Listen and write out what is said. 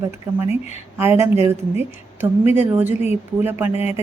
బతుకమ్మని ఆడడం జరుగుతుంది. 9 రోజులు ఈ పూల పండుగ అయితే.